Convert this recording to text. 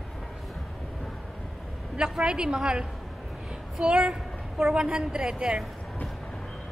Black Friday mahal. 4 for 100 there.